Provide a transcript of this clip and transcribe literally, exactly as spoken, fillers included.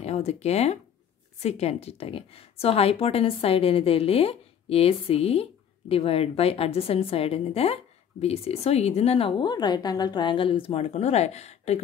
ಯಾವುದಕ್ಕೆ? Secant ಟೀಟಾಗೆ. So hypotenuse side ಏನಿದೆ ಇಲ್ಲಿ? A C divide by adjacent side ಏನಿದೆ? B C. So ಇದನ್ನು ನಾವು right angle triangle use ಮಾಡಿಕೊಂಡು ರೈ ಟ್ರಿಗ್.